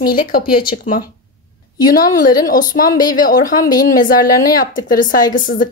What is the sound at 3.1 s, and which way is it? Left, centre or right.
Speech, left.